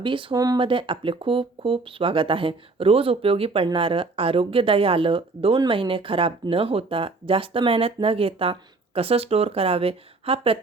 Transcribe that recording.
बीस होममध्ये आपले खूप खूप स्वागत आहे. रोज उपयोगी पडणारं आरोग्यदायी आलं 2 महिने खराब न होता, जास्त मेहनत न घेता कसं स्टोअर करावे हा.